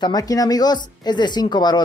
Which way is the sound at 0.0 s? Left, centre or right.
Centre.